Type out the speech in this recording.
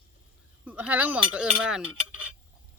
หาลังหม่องก็เอิ้นว่า